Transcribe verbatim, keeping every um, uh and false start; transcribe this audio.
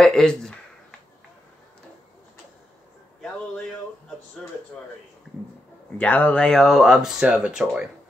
Is Galileo Observatory. Galileo Observatory.